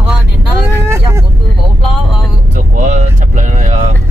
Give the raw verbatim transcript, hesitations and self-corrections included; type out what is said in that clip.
Này nó do của tôi bộ lo. Tôi có chấp lại.